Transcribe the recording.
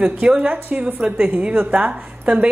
Que eu já tive o Flor Terrível, tá? Também.